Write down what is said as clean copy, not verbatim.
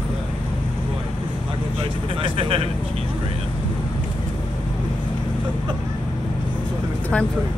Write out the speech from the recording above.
Right, I got voted the best building. Cheese grater. Time for